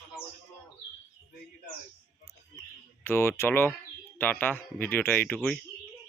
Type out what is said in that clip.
তো চলো টাটা, ভিডিওটা এইটুকুই।